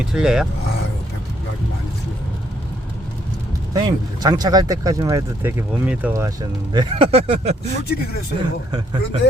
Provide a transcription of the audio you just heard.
틀려요? 아유, 100% 아주 많이 틀려요. 선생님 장착할 때까지만 해도 되게 못 믿어 하셨는데. 솔직히 그랬어요. 그런데.